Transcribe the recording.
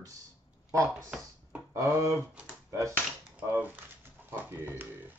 Box of Best of Hockey.